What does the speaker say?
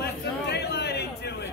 Let some daylight into it.